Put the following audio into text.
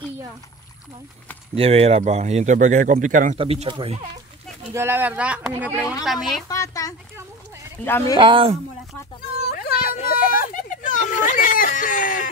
Y yo. De veras, va. ¿Y entonces por qué se complicaron estas bichas, pues? Yo la verdad, si me pregunta a mí. A mí. Ah. No, ¿cómo? No moleste.